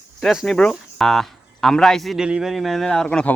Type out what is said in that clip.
Trust me bro. আমরা আইসি delivery ম্যানের আর কোনো খবর।